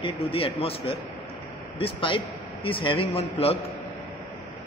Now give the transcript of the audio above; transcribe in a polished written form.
To the atmosphere. This pipe is having one plug.